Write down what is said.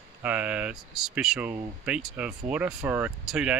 A special beat of water for 2 days.